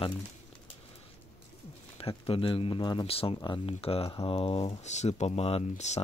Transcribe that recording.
ອັນ ແພັກຕົວໜຶ່ງມັນມານຳສອງອັນ ກໍເຮົາຊື້ປະມານ